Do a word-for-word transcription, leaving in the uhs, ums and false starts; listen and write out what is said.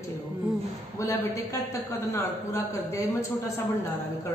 हो। बोला बेटे कद तक का तो नहान पूरा कर दिया, मैं छोटा सा भंडारा भी कर।